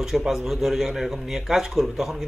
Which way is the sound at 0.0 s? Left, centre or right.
Centre.